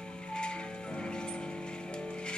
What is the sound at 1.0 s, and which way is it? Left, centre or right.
Music, left.